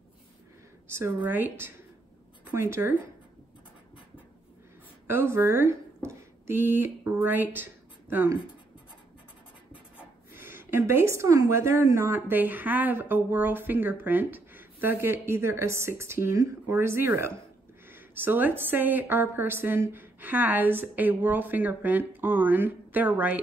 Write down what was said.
So right pointer over the right thumb. And based on whether or not they have a whorl fingerprint, they'll get either a 16 or a 0. So let's say our person has a whorl fingerprint on their right